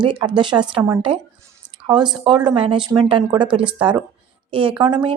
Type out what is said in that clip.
అర్థశాస్త్రం అంటే house hold management అని కూడా పిలుస్తారు. ఈ ఎకానమీ.